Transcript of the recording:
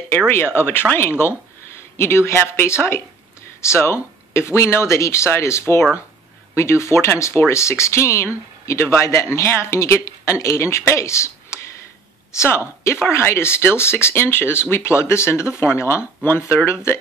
Area of a triangle, you do half base height. So if we know that each side is 4, we do 4 times 4 is 16. You divide that in half and you get an 8-inch base. So if our height is still 6 inches, we plug this into the formula. 1/3 of the